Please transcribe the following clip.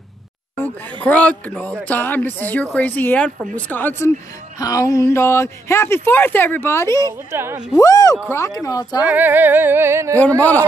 Crocking all the time. This is your crazy aunt from Wisconsin, Hound Dog. Happy 4th, everybody. All the time. Woo! Crocking all the time. And about a